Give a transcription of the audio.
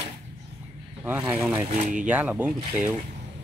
Đó, hai con này thì giá là 40 triệu.